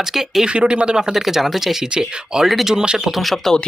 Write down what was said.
আজকে এই ভিডিওটির মাধ্যমে আপনাদেরকে জানাতে চাইছি যে অলরেডি জুন মাসের প্রথম সপ্তাহ।